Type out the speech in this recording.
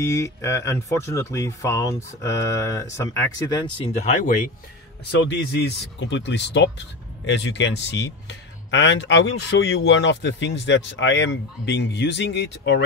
We unfortunately found some accidents in the highway, so this is completely stopped, as you can see. And I will show you one of the things that I am being using it already.